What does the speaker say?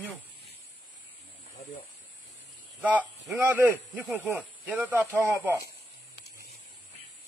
ဇာ ငါသေး နိခွန်ခွန် ယေတတာထောင်းဟောပေါ့။